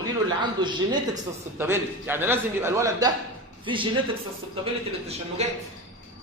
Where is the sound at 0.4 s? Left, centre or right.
Centre.